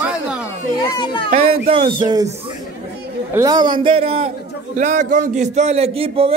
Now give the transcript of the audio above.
Entonces, la bandera la conquistó el equipo.